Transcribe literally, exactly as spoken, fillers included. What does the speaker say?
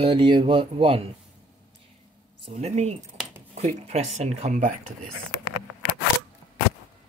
Earlier one. So let me quick press and come back to this.